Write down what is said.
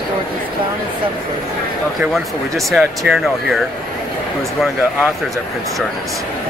George's Town and Substation. Okay, wonderful. We just had Tierno here, who's one of the authors at Prince George's.